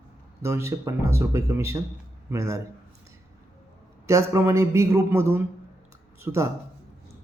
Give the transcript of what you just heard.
250 रुपये कमिशन मिळणार आहे. त्याचप्रमाणे बी ग्रुपमधून सुद्धा.